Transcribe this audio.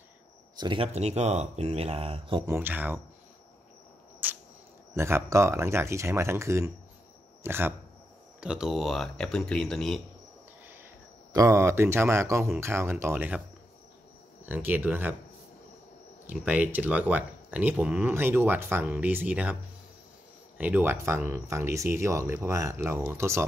สวัสดีครับ ตอนนี้ก็เป็นเวลา6โมงเช้า นะครับ ก็หลังจากที่ใช้มาทั้งคืน นะครับ ตัว Apple Green ตัวนี้ ก็ตื่นเช้ามาก็หุงข้าวกันต่อเลยครับ สังเกตดูนะครับ กินไป 700 กว่าวัตต์ อันนี้ผมให้ดูวัตต์ฝั่ง DC นะครับ ให้ดูวัตต์ฝั่ง DC ที่ออกเลยเพราะว่าเราทดสอบ